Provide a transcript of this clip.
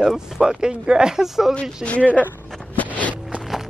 The fucking grass, holy shit, you hear that?